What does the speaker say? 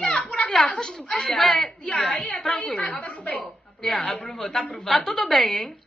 Yeah, faz bem. Tranquilo. Tá bem. Yeah. Aprovou, tá aprovado. Tá tudo bem, hein?